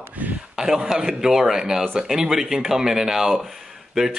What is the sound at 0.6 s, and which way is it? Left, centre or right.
Speech, centre.